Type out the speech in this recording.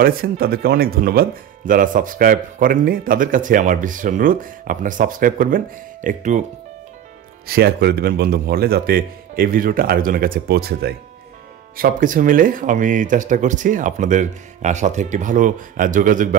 করেছেন তাদেরকে অনেক ধন্যবাদ। যারা সাবস্ক্রাইব করেননি তাদের কাছে আমার বিশেষ অনুরোধ, আপনারা সাবস্ক্রাইব করবেন, একটু শেয়ার করে দেবেন বন্ধু মহলে, যাতে এই ভিডিওটা আরেকজনের কাছে পৌঁছে যায়। সব কিছু মিলে আমি চেষ্টা করছি আপনাদের সাথে একটি ভালো যোগাযোগ।